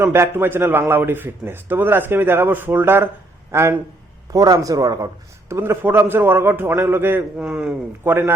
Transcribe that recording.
Back to my channel Bangla body fitness. তো বন্ধুরা, আজকে আমি দেখাবো shoulder and four আর্মসের workout. তো বন্ধুরা, ফোর আর্মসের ওয়ার্কআউট অনেক লোকে করে না।